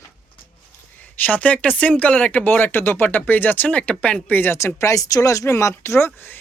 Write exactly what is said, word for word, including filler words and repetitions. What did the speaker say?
সাথে একটা same colour একটা বড় একটা দোপাট্টা পেয়ে যাচ্ছেন, একটা প্যান্ট পেয়ে যাচ্ছেন। প্রাইস চলে আসবে মাত্র।